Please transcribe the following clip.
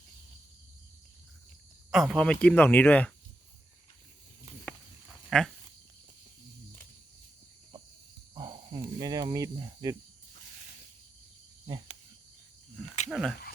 อ๋อพ่อไม่จิ้มดอกนี้ด้วยอะ ฮะ อ๋อไม่ได้เอามีดมาเดี๋ยว เนี่ย นั่นน่ะ